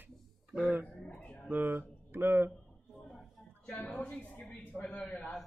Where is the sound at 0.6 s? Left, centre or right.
Right.